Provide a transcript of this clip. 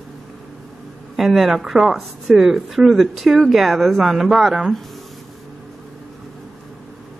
And then across to through the two gathers on the bottom.